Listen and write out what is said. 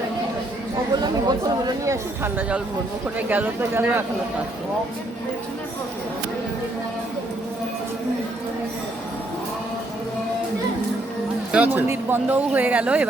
ও বললো আমি বোতলগুলো নিয়ে আসি, ঠান্ডা জল ভরবো করে গেল তো গেল, এখনো তো আসছে না। মন্দির বন্ধও হয়ে গেল। এবার।